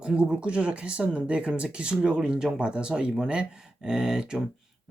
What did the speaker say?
공급을 꾸준히 했었는데 그러면서 기술력을 인정받아서 이번에 좀